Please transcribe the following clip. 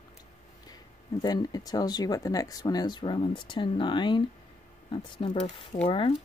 And then it tells you what the next one is, Romans 10:9. That's number 4.